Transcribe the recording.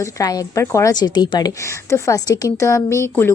Try একবার করা যেতেই পারে। তো ফার্স্টে কিন্তু আমি কুলু।